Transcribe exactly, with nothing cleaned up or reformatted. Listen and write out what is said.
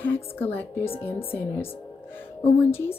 Tax collectors and sinners. But when Jesus